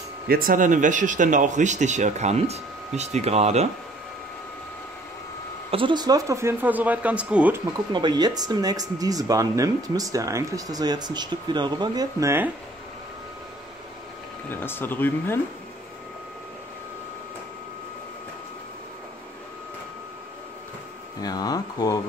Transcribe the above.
Jetzt hat er den Wäscheständer auch richtig erkannt, nicht wie gerade. Also das läuft auf jeden Fall soweit ganz gut. Mal gucken, ob er jetzt im nächsten diese Bahn nimmt. Müsste er eigentlich, dass er jetzt ein Stück wieder rüber geht? Nee. Geht er erst da drüben hin. Ja, Kurve.